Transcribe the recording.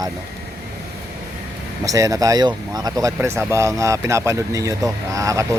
Masaya na tayo mga katukat friends habang pinapanood ninyo to. Nakakatulong.